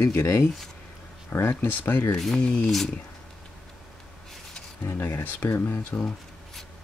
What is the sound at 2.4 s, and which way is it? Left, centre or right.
Speech, left.